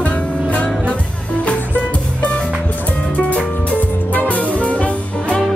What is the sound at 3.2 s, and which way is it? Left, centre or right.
Music, left.